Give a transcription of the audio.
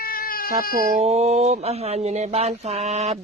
ครับผม อาหารอยู่ในบ้านครับ